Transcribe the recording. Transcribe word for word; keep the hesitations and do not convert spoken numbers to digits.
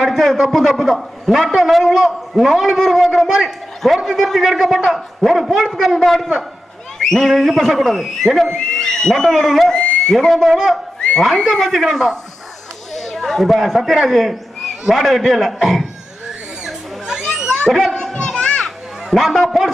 அடிச்சது தப்பு தப்பு தான். நட்ட நடுவுல நாலு பேர் பார்க்குற மாதிரி துரத்தி துரத்தி எடுக்கப்பட்ட ஒரு போலீஸ்காரன் தான் அடிச்சேன். நீ இது பேசக்கூடாது. எங்க நட்ட நடுவுல எவன் இருந்தாலும் அங்க பேசிக்கிறேன்டா. இப்ப சத்யராஜ் வாடகை வெட்டியே இல்லை. நான் தான் போலீஸ்.